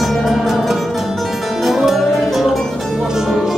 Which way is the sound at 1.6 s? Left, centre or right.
Centre.